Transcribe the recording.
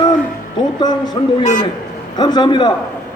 도당 선거위원회 감사합니다.